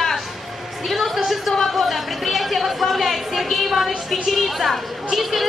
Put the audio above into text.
С 96 года предприятие возглавляет Сергей Иванович Печерица. Численность